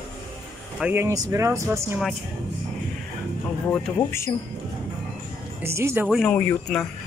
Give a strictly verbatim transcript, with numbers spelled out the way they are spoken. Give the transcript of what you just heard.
А я не собиралась вас снимать. Вот, в общем, здесь довольно уютно.